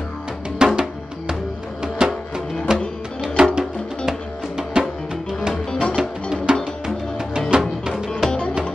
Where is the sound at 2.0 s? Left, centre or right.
Centre.